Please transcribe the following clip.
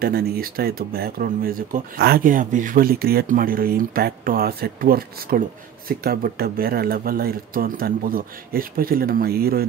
ನನಗೆ ಇಷ್ಟ ಆಯಿತು ಬ್ಯಾಕ್ಗ್ರೌಂಡ್ ಮ್ಯೂಸಿಕ್ಕು. ಹಾಗೆ ಆ ವಿಜುವಲಿ ಕ್ರಿಯೇಟ್ ಮಾಡಿರೋ ಇಂಪ್ಯಾಕ್ಟು, ಆ ಸೆಟ್ ವರ್ಕ್ಸ್ಗಳು ಸಿಕ್ಕಾಬಿಟ್ಟೆ ಬೇರೆ ಲೆವೆಲ್ ಇರುತ್ತು ಅಂತ ಅನ್ಬೋದು. ಎಸ್ಪೆಷಲಿ ನಮ್ಮ ಹೀರೋಯಿನ್.